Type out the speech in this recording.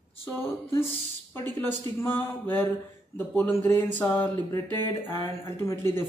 So this particular stigma where the pollen grains are liberated and ultimately they